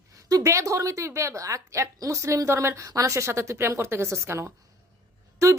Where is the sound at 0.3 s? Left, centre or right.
Right.